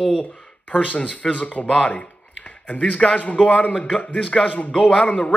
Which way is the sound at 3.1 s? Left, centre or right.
Left.